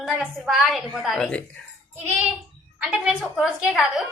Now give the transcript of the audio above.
తొందరగా బాగా వెళ్ళిపోతుంది. ఇది అంటే ఫ్రెండ్స్ ఒక రోజుకే కాదు.